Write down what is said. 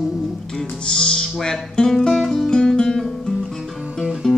In sweat.